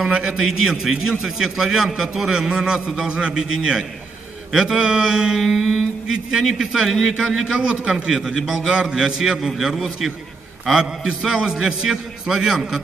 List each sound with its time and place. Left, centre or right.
0.0 s a man's voice: centre
0.4 s a man's voice: centre
5.4 s a man's voice: centre
8.4 s speech: centre
8.9 s a man's voice: centre